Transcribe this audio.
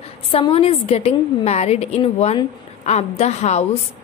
Someone is getting married in one of the house.